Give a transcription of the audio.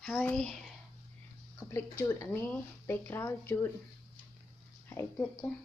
ហើយកុំភ្លេចជូតអានេះពេលក្រោយជូតហើយទៀតចា។